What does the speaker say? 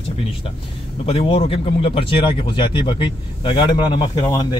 چپی نشته. نو په دې وورو کې هم که موږ له پرچې راکړي خو زیاتې به کوي. دا ګاډی هم رانه مخکې روان دی.